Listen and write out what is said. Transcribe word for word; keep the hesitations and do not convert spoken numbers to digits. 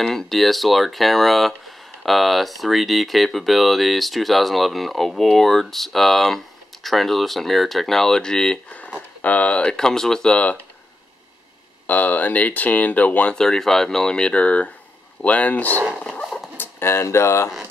D S L R camera, uh, three D capabilities, two thousand eleven awards, um, translucent mirror technology. Uh, it comes with a, uh, an eighteen to one thirty-five millimeter lens, and uh,